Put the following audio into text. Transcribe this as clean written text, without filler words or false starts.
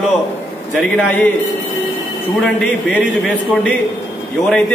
జరిగినాయి. చూడండి, బేరీజు వేసుకోండి. ఎవరైతే